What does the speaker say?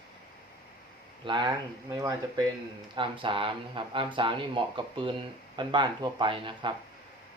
ล้างไม่ว่าจะเป็นอาร์ม3นะครับอาร์ม3นี่เหมาะกับปืนบ้านๆทั่วไปนะครับ